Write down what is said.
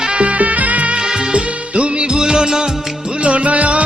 তুমি ভুলো না, ভুলো না।